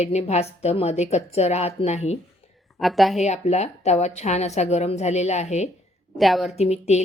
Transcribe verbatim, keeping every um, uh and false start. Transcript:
साईडने भाजतं, मध्ये कच्चं राहत नाही. आता हे आपला तवा छान असा गरम झालेला आहे. त्यावरती मी तेल.